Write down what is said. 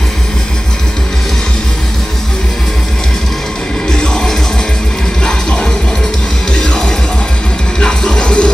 (no speech)